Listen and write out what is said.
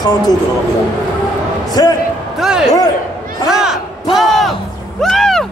카운트 들어갑니다. 셋, 둘, 하나, 펑!